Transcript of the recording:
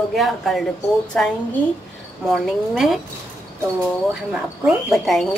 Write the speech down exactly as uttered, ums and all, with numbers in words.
हो गया। कल रिपोर्ट्स आएंगी मॉर्निंग में, तो हम आपको बताएंगे।